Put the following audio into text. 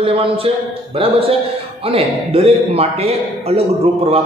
લેવાનું છે, બરાબર છે? અને દરેક માટે અલગ ડ્રોપર.